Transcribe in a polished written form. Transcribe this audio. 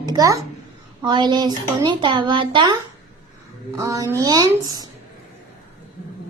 Oil వేసుకొని తర్వాత onions.